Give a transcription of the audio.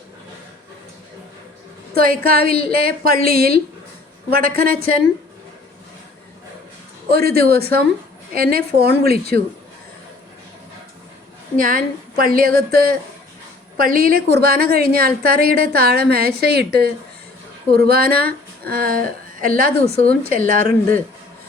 തൊയ്ക്കാവിലെ പള്ളിയിൽ വടക്കനച്ഛൻ ഒരു ദിവസം എന്നെ ഫോൺ വിളിച്ചു. ഞാൻ പള്ളിയിലെ കുർബാന കഴിഞ്ഞ് അൾത്താരയുടെ താഴെ മേശയിട്ട് കുർബാന എല്ലാ ദിവസവും ചെല്ലാറുണ്ട്.